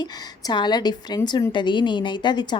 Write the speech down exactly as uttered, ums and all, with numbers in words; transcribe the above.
చాలా డిఫరెన్స్ ఉంటుంది. నేనైతే అది.